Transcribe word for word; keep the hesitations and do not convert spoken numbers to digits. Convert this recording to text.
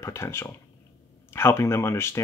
Potential, helping them understand.